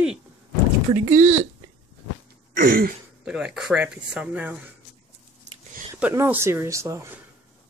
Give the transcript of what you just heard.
That's pretty good. Look at that crappy thumbnail. But in all serious though,